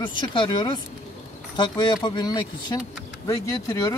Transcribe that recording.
Çıkarıyoruz takviye yapabilmek için ve getiriyoruz.